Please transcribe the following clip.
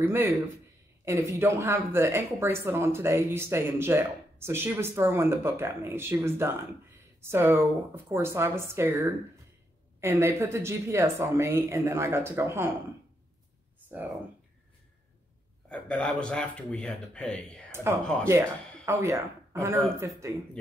Remove. And if you don't have the ankle bracelet on today, you stay in jail. So she was throwing the book at me. She was done. So, of course, I was scared. And they put the GPS on me, and then I got to go home. So. But I was after we had to pay a deposit. Yeah. Oh, yeah. 150.